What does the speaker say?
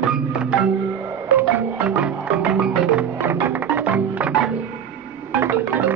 (no speech)